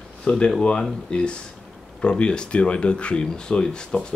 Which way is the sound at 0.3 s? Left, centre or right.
Left.